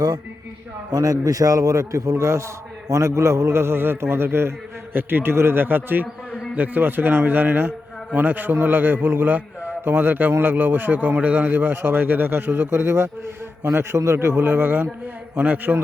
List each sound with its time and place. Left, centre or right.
0.9 s a man's voice: right
14.5 s a man's voice: centre